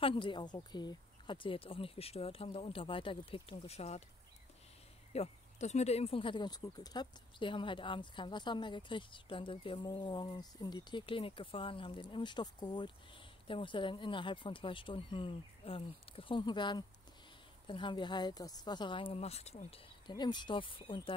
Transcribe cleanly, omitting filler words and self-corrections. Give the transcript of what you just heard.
Fanden sie auch okay. Hat sie jetzt auch nicht gestört, haben da unter weiter gepickt und geschart. Ja, das mit der Impfung hatte ganz gut geklappt. Sie haben halt abends kein Wasser mehr gekriegt. Dann sind wir morgens in die Tierklinik gefahren, haben den Impfstoff geholt. Der musste dann innerhalb von 2 Stunden getrunken werden. Dann haben wir halt das Wasser reingemacht und den Impfstoff und dann